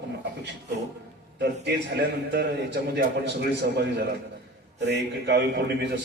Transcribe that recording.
अपेक्षित करू. तर ते झाल्यानंतर याच्यामध्ये आपण सगळे सहभागी झालात तर एक काव्य पौर्णिमेचा.